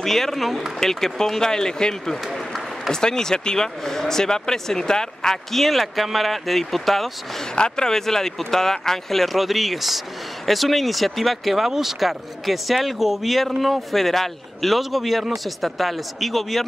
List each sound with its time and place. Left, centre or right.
0.0 s speech: centre
2.2 s applause: centre
2.9 s speech: centre
7.5 s speech: centre